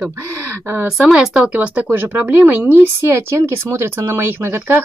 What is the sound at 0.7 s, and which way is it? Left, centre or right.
Speech, right.